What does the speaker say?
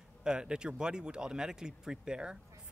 That your body would automatically prepare.